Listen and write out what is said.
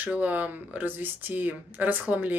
Решила развести расхламление.